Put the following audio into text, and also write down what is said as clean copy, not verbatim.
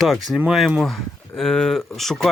Так, знімаємо, шукаємо.